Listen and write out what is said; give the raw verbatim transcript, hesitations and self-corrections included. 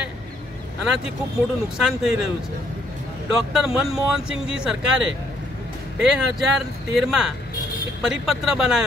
આનાથી ખૂબ મોટું નુકસાન થઈ રહ્યું છે. ડૉક્ટર મનમોહનસિંહજી સરકારે બે હજાર તેરમાં એક પરિપત્ર બનાવ્યો.